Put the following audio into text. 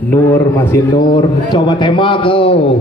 Nur, masih Nur, coba tembak. Oh.